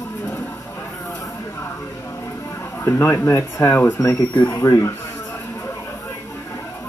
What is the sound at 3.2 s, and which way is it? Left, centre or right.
Speech, left.